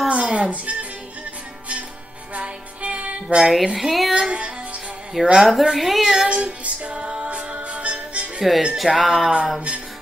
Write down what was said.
Right hand, your other hand. Good job.